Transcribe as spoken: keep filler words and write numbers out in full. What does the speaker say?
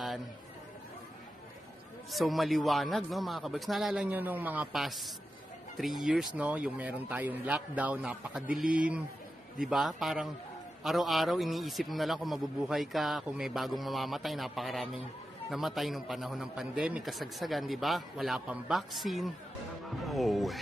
So maliwanag, no, mga kaberks. Naalala nyo nung mga past three years, no, yung meron tayong lockdown, napakadilim, di ba? Parang araw-araw iniisip mo na lang kung mabubuhay ka, kung may bagong mamamatay, napakaraming namatay nung panahon ng pandemic, kasagsagan, di ba? Wala pang vaccine. Oh,